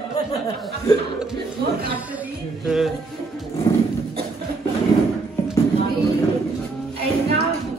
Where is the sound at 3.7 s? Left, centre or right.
Centre.